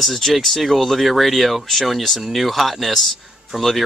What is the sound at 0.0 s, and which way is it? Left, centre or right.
Speech, centre.